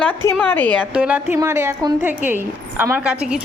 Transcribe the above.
লাথি মারে, এত লাথি মারে এখন থেকেই। আমার কাছে কিছু।